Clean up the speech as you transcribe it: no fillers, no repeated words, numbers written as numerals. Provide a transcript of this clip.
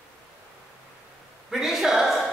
Britishers.